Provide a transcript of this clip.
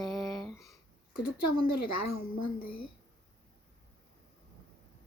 구독자분들이 나랑 엄마인데.